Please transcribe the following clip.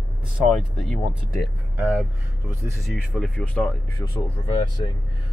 The side that you want to dip. So obviously this is useful if you're sort of reversing.